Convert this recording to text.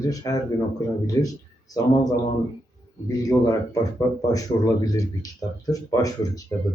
Her gün okunabilir. Zaman zaman bilgi olarak başvurulabilir bir kitaptır. Başvuru kitabı.